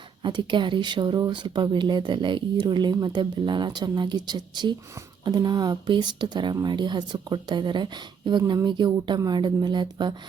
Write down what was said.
ಅದಕ್ಕೆ ಹರೀಶ್ ಅವರು ಸ್ವಲ್ಪ ವೀಳ್ಯದೆಲೆ, ಈರುಳ್ಳಿ ಮತ್ತು ಬೆಲ್ಲನ ಚೆನ್ನಾಗಿ ಚಚ್ಚಿ ಅದನ್ನು ಪೇಸ್ಟ್ ಥರ ಮಾಡಿ ಹಸುಗೆ ಕೊಡ್ತಾಯಿದ್ದಾರೆ. ಇವಾಗ ನಮಗೆ ಊಟ ಮಾಡಿದ್ಮೇಲೆ ಅಥವಾ.